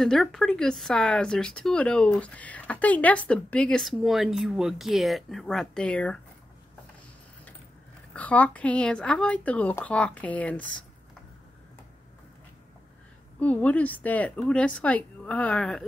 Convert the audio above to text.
And they're pretty good size. There's two of those. I think that's the biggest one you will get right there. Clock hands. I like the little clock hands. Ooh, what is that? Ooh, that's like,